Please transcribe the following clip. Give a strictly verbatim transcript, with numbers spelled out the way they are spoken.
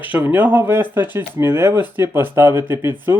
Якщо в нього вистачить сміливості поставити під сумнів.